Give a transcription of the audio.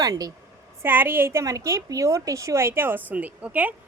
అండి. శారీ అయితే మనకి ప్యూర్ టిష్యూ అయితే వస్తుంది. ఓకే.